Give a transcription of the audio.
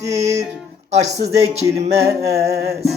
Aşsız ekilmez.